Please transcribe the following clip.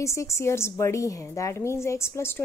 6 years बड़ी हैं, that means x plus.